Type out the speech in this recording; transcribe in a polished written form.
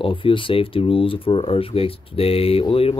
A few safety rules for earthquakes today. 오늘 이런.